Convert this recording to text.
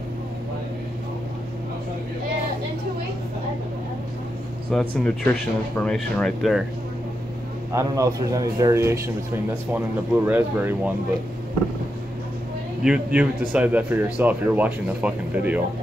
In 2 weeks. So that's the nutrition information right there. I don't know if there's any variation between this one and the blue raspberry one, but you decide that for yourself. You're watching the fucking video.